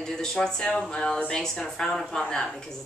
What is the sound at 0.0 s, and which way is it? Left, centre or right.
A woman's voice, centre.